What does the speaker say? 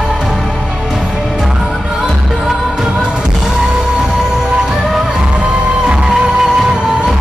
No, no, no.